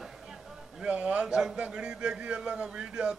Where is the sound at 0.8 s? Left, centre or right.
Right.